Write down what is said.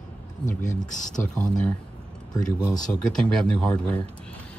They're getting stuck on there pretty well. So good thing we have new hardware.